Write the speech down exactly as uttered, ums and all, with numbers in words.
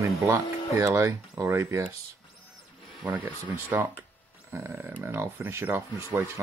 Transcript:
In black P L A or A B S when I get some in stock, um, and I'll finish it off. I'm just waiting.